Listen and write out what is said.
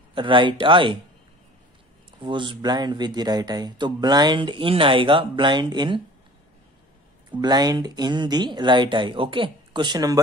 Right eye, was blind with the right eye, तो blind in आएगा, blind in the right eye. Okay, question number